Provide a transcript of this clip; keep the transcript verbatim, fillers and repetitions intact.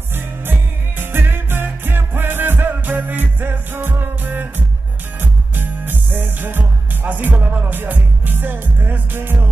Dime quién puede ser feliz, eso no me... Eso no. Así con la mano, así, así. Es que yo.